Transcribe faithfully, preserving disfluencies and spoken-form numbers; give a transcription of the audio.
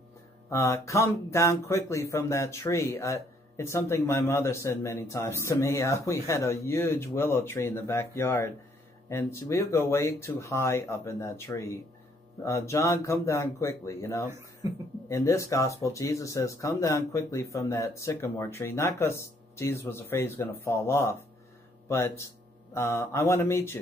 Uh, come down quickly from that tree. Uh, it's something my mother said many times to me. Uh, we had a huge willow tree in the backyard, and we would go way too high up in that tree. Uh, John, come down quickly, you know. In this gospel, Jesus says, come down quickly from that sycamore tree. Not 'cause Jesus was afraid he was gonna fall off, but, uh, I wanna meet you.